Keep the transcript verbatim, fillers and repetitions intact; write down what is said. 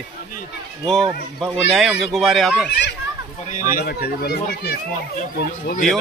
वो वो ले आए होंगे गुब्बारे आप? दियो।